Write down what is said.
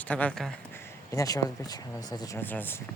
Ta walka powinna się odbyć, ale niestety Jon Jones.